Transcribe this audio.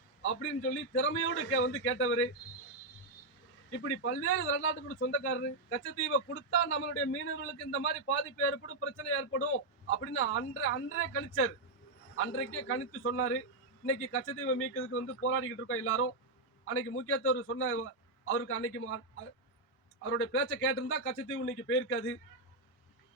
அப்படின்னு சொல்லி திறமையோடு வந்து கேட்டவர். இப்படி பல்வேறு வரலாற்றுக்கு சொந்தக்காரரு. கச்சத்தீவை கொடுத்தா நம்மளுடைய மீனவர்களுக்கு இந்த மாதிரி பாதிப்பு ஏற்படும், பிரச்சனை ஏற்படும் அப்படின்னு அன்றே கணிச்சாரு. அன்றைக்கே கணித்து சொன்னாரு. இன்னைக்கு கச்சத்தீவை மீட்கிறதுக்கு வந்து போராடிக்கிட்டு இருக்கோம் எல்லாரும். அன்னைக்கு முக்கியத்துவர் சொன்ன அவருக்கு அன்னைக்கு அவருடைய பேச்சை கேட்டிருந்தா கச்சத்தீவு இன்னைக்கு போயிருக்காது.